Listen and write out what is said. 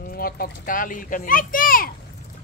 Ngotot sekali ikan ini. Right there.